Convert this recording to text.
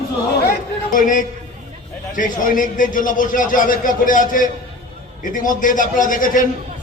সৈনিক, সেই সৈনিকদের জন্য বসে আছে, অপেক্ষা করে আছে। ইতিমধ্যে আপনারা দেখেছেন।